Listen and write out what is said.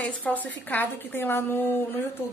Esse falsificado que tem lá no YouTube.